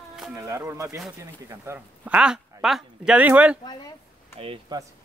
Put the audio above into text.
En el árbol más viejo tienen que cantar. Ah, pa, ya dijo él. ¿Cuál es? Ahí hay espacio.